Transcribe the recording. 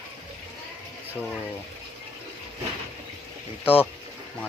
So, ito, mga